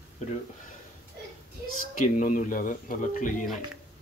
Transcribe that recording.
ഒരു സ്കിന്നൊന്നുമില്ലാതെ നല്ല ക്ലീനായി.